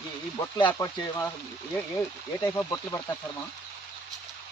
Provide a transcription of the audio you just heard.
ఈ బుట్టలు ఏర్పాటు చేయడం ఏ టైప్ ఆఫ్ బుట్టలు పెడతారు సార్ మనం?